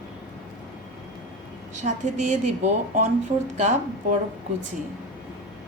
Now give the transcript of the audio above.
সাথে দিয়ে দিব 1/4 কাপ বরফ কুচি।